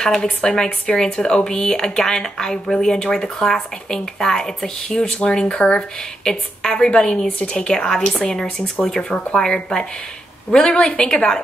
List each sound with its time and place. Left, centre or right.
0.0 s speech: centre